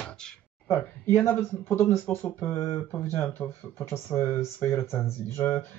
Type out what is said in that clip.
Tak, i ja nawet w podobny sposób powiedziałem to podczas swojej recenzji, że